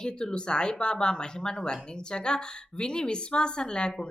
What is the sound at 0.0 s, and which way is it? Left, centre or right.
Speech, left.